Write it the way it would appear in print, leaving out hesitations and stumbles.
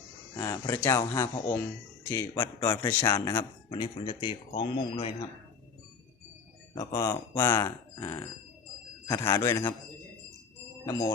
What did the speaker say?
พระเจ้าห้าพระองค์ที่วัดดอยพระฌานนะครับ วันนี้ผมจะตีฆ้องโม่งด้วยนะครับ แล้วก็ว่า คาถาด้วยนะครับ นะโม